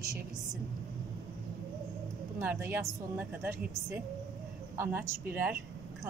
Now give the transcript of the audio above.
Gelişebilsin. Bunlar da yaz sonuna kadar hepsi anaç birer.